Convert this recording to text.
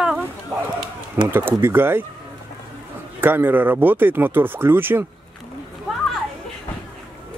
Ну так убегай. Камера работает, мотор включен.